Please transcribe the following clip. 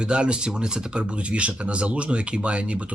Відповідальності, вони це тепер будуть вішати на Залужного, який має нібито.